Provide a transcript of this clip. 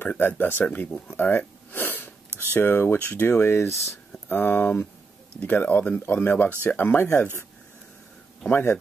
Certain people. All right. So what you do is you got all the mailboxes here. I might have.